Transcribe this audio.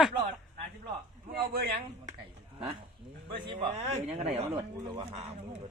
10 ล้อหนา10 ล้อมึงเอาเบอร์หยัง ฮะ เบอร์10บ่ เบอร์ยังก็ได้เอามาโหลด กูละว่าหามือ